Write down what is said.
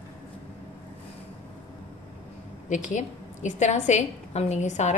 देखिए इस तरह से हमने ये सारा।